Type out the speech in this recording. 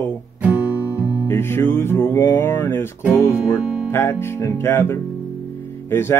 His shoes were worn, his clothes were patched and tattered. His